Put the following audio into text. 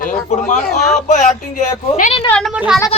ఇప్పుడు మా అబ్బాయి యాక్టింగ్ చేయకు. నేను నిన్ను 2-3 సార్లు.